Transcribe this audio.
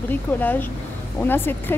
Bricolage. On a cette crème.